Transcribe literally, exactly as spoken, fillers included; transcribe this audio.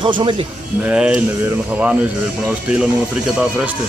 Pása á milli? Nei, nei, við erum náttúrulega vanir þessu, við erum búin að vera að spila núna þriggja daga fresti.